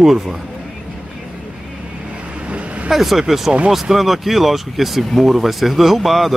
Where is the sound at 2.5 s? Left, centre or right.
Right.